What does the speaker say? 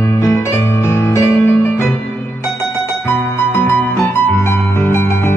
(no speech)